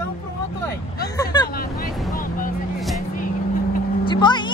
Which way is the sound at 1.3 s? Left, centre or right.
Centre.